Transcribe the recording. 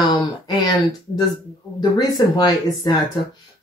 And the reason why is that